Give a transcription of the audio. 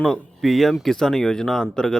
PM Kisan योजना अंतर्गत.